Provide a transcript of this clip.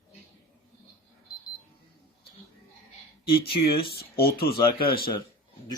230 arkadaşlar.